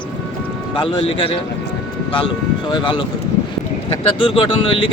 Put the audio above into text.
ভালো লিখারে ভালো, সবাই ভালো করে। একটা দুর্ঘটনা।